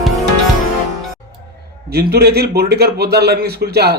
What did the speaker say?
जिंतूर येथील बोर्डीकर पोद्दार लर्निंग स्कूलच्या.